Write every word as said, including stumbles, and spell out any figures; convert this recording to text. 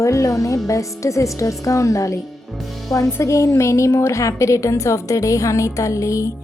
వరల్డ్లోనే best సిస్టర్స్గా ఉండాలి. Once again, many more happy returns of the day, honey తల్లి.